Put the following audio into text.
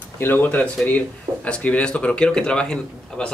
Y luego transferir a escribir esto, pero quiero que trabajen.